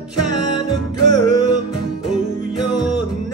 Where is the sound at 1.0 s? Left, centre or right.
Left.